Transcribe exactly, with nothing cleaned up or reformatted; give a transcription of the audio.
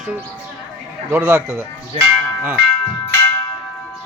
ದೊಡ್ಡದಾಗ್ತದೆ. ಹಾಂ.